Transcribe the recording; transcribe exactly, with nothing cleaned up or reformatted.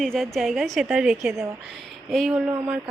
যে যার জায়গায় সে তার রেখে দেওয়া। এই হলো আমার।